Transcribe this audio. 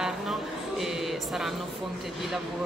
E saranno fonte di lavoro.